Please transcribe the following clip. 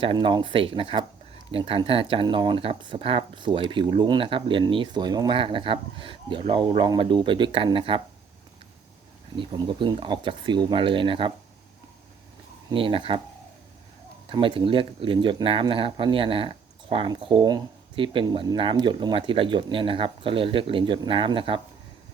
จารย์นองเสกนะครับยังทันท่านอาจารย์นองนะครับ สภาพสวยผิวลุ้งนะครับเหรียญนี้สวยมากๆนะครับ เดี๋ยวเราลองมาดูไปด้วยกันนะครับ อันนี้ผมก็เพิ่งออกจากซิลมาเลยนะครับ นี่นะครับ ทำไมถึงเรียกเหรียญหยดน้ำนะครับเพราะเนี่ยนะฮะความโค้งที่เป็นเหมือนน้ำหยดลงมาทีละหยดเนี่ยนะครับ ก็เลยเรียกเหรียญหยดน้ำนะครับ